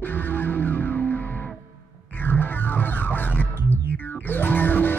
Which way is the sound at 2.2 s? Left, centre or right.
Left.